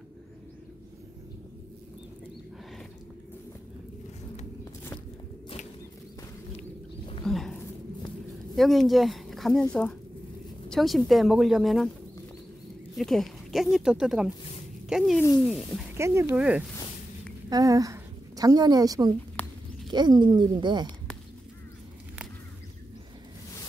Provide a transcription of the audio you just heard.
여기 이제 가면서 점심 때 먹으려면은 이렇게 깻잎도 뜯어가면, 깻잎을 작년에 심은 깻잎인데.